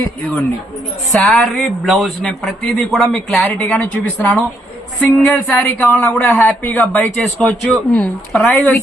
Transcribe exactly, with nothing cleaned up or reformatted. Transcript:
ఇదిగోండి శారీ, బ్లౌజ్. నేను ప్రతిదీ కూడా మీకు క్లారిటీగానే చూపిస్తున్నాను. సింగిల్ శారీ కావాలన్నా కూడా హ్యాపీగా బై చేసుకోవచ్చు. ప్రైస్.